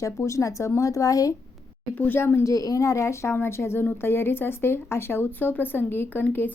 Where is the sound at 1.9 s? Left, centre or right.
Left.